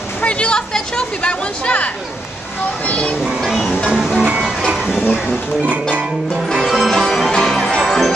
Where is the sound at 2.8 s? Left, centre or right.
Left.